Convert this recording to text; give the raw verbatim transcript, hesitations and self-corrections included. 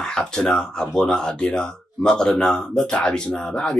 ሓብትና፣ ኣቦና፣ ኣዴና፣ መቕርብና፣ መተዓቢትና ብዓብዪ።